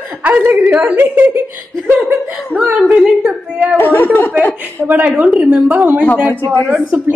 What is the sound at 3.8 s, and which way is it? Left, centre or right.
Speech, left.